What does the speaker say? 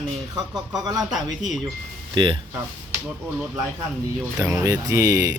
นี่เขากำลังตั้งเวทีอยู่ เตี้ย ครับรถโอ้รถหลายคันดีอยู่ ตั้งเวที